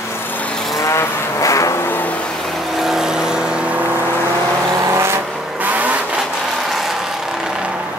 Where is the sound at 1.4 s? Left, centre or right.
Left.